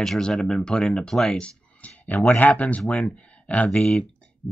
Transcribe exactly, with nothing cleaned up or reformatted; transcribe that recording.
Measures that have been put into place. And what happens when uh, the